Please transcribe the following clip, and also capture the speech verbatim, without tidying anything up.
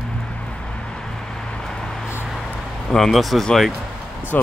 And this is like, so.